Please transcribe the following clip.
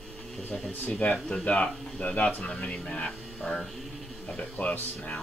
Because I can see that the dots on the mini-map are a bit close now.